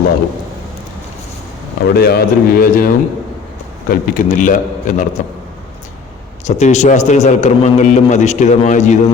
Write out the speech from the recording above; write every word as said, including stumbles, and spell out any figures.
അള്ളാഹു. അവിടെ യാതൊരു വിവേചനവും കൽപ്പിക്കുന്നില്ല എന്നർത്ഥം. സത്യവിശ്വാസത്തിലും സൽക്കർമ്മങ്ങളിലും അധിഷ്ഠിതമായ ജീവിതം.